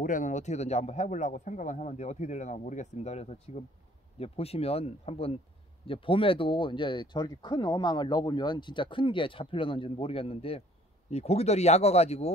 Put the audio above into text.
올해는 어떻게든지 한번 해보려고 생각은 하는데 어떻게 되려나 모르겠습니다. 그래서 지금 이제 보시면 한번 이제 봄에도 이제 저렇게 큰 어망을 넣어보면 진짜 큰 게 잡히려는지는 모르겠는데, 이 고기들이 약어가지고.